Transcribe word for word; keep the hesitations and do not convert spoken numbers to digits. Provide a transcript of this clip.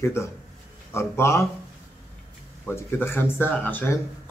كده أربعة، وادي كده خمسة عشان.